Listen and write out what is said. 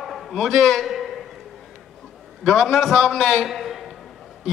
मुझे गवर्नर साहब ने।